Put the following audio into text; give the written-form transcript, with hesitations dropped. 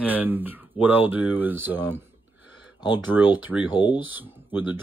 And what I'll do is I'll drill 3 holes with the